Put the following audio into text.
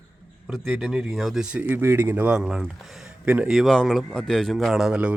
വൃത്തിയായിട്ട് തന്നെ ഇരിക്കും. ഞാൻ ഉദ്ദേശിച്ച് ഈ ബീഡിങ്ങിന്റെ ഭാഗങ്ങളാണ്. പിന്നെ ഈ ഭാഗങ്ങളും അത്യാവശ്യം കാണാൻ നല്ല.